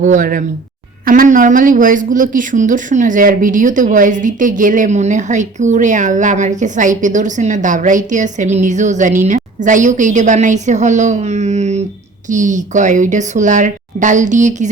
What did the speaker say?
আর আমি। আমার নর্মালি ভয়েসগুলো কি সুন্দর শোনা যায়, আর ভিডিওতে ভয়েস দিতে গেলে মনে হয় কি ওরে আল্লাহ, আমাকে সাইপে ধরছে না দাবড়াইতে আছে, আমি নিজেও জানি না। যাই হোক, এইটা বানাইছে হলো কি কয় ওইটা সোলার ডাল দিয়ে কি।